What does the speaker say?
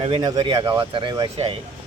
नवीनगर या गावाचा रहिवासी आहे.